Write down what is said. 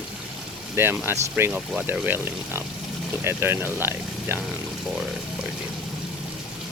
Them a spring of water welling up to eternal life. John 4:14.